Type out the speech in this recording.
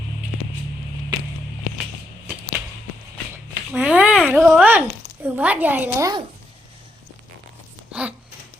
มาทุกคนถึงบ้านใหญ่แล้ว